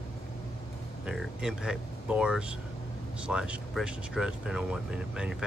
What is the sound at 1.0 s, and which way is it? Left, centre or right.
Speech, centre.